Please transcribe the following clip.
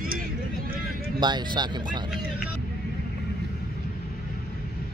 By Saqib Khan.